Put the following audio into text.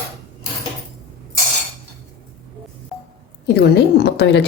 ఇదిగోండి మొత్తం ఇలా.